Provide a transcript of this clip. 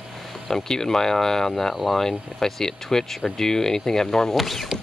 So I'm keeping my eye on that line. If I see it twitch or do anything abnormal,